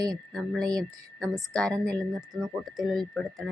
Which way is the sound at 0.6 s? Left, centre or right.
Centre.